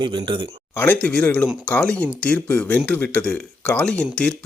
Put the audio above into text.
வென்றது. அனைத்து வீரர்களும் காளியின் தீர்ப்பு வென்றுவிட்டது, காளியின் தீர்ப்பு.